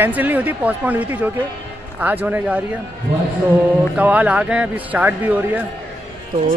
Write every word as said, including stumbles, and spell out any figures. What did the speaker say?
Cancel नहीं हुई थी, पोस्टपोन हुई थी, जो कि आज होने जा रही है। तो कवाल आ गए हैं, अभी स्टार्ट भी हो रही है। तो।